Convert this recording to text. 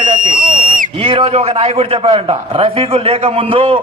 ఈ రోజు ఒక నాయకుడు చెప్పాడంట, రఫీకు లేకముందు